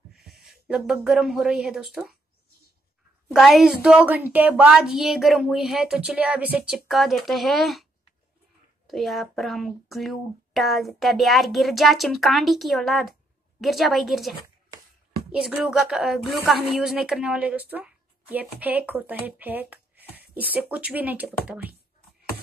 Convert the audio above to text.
लगभग गर्म हो रही है दोस्तों। गाइस 2 घंटे बाद ये गर्म हुई है, तो चलिए अब इसे चिपका देते हैं। तो यहाँ पर हम ग्लू डाल देते हैं। अब यार गिरजा चिमकांडी की औलाद, गिरजा भाई गिरजा। इस ग्लू का हम यूज नहीं करने वाले दोस्तों, ये फेक होता है, फेक, इससे कुछ भी नहीं चिपकता भाई।